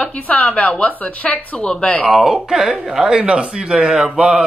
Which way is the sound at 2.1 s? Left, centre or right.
Centre.